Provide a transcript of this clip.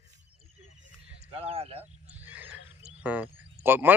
হ্যাঁ।